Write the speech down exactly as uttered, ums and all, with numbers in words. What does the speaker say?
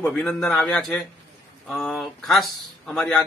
અભિનંદન આવ્યા છે. ખાસ અમારી આ.